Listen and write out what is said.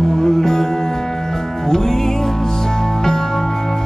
Wings.